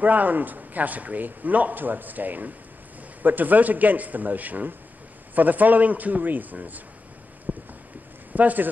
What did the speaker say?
Ground category not to abstain, but to vote against the motion for the following two reasons. First is a